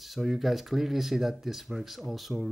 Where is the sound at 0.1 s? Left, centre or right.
Centre.